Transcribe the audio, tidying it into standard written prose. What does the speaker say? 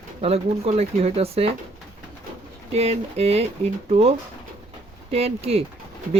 তাহলে গুণ করলে কি হইতাছে? 10 এ ইন্টু 10 কি বি।